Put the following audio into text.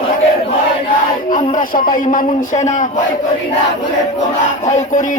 আমরা সবাই মামুন সেনা, ভয় করি।